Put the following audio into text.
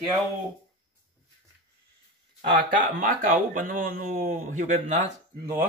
Que é a Macaúba no Rio Grande do Norte.